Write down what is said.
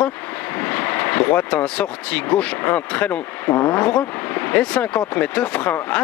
Droite 1 sortie, gauche 1 très long ouvre. Et 50 mètres frein à